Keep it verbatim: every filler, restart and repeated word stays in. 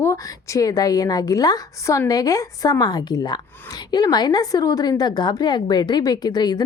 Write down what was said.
ಛೇದ ಏನಾಗಿಲ್ಲ, ಸೊನ್ನೆಗೆ ಸಮ ಆಗಿಲ್ಲ. ಇಲ್ಲಿ ಮೈನಸ್ ಇರುವುದರಿಂದ ಗಾಬರಿ ಆಗಬೇಡ್ರಿ. ಬೇಕಿದ್ರೆ ಇದನ್ನ.